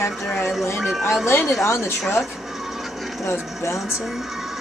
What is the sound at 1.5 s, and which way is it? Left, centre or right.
Speech, left.